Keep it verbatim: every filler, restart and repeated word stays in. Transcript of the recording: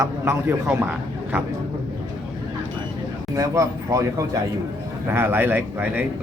รับนักท่องเที่ยวเข้ามาครับ แล้วก็พอจะเข้าใจอยู่นะฮะหลายหลายหลายหลาย